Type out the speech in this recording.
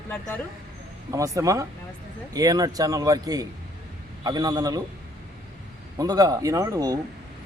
మాట్లాడతారు. నమస్తే మా. నమస్తే sir. ANR channel వారికి అభినందనలు. ముందుగా ఈనాడు